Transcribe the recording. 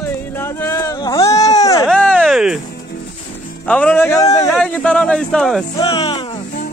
Hey! Abror akamizdan yangi tarona eshitamiz.